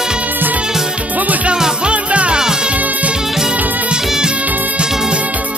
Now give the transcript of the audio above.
Vamos dar uma banda!